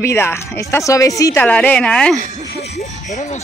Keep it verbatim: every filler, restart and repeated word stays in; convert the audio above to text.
Vida, está suavecita la arena, ¿eh?